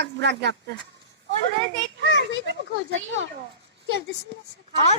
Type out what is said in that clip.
Burak yaptı. Oraya zeytin mi koyacak? Gövdesini nasıl? Abi.